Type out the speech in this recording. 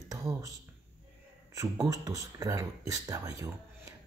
Todos sus gustos raros estaba yo.